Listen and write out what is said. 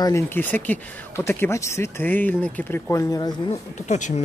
Маленькие, всякие, вот такие, бачиш, светильники прикольные разные. Ну, тут очень.